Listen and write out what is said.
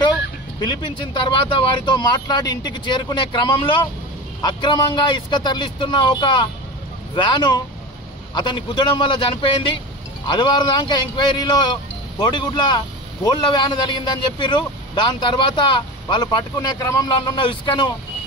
పిలిపించిన తర్వాత వారితో మాట్లాడి ఇంటికి చేరుకునే క్రమంలో అక్రమంగా ఇసుక తరలిస్తున్న ఒక వ్యాను అతన్ని గుద్దడం వల్ల చనిపోయింది. ఆదివారం దాకా ఎంక్వైరీలో కోడిగుడ్ల కోళ్ల వ్యాను తగిలిందని చెప్పిర్రు. దాని తర్వాత వాళ్ళు పట్టుకునే క్రమంలో ఉన్న ఇసుకను